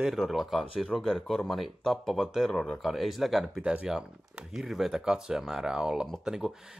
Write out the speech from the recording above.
Terrorillakaan, siis Roger Cormanin Tappava Terrorillakaan, ei silläkään nyt pitäisi ihan hirveätä katsojamäärää olla, mutta niinku,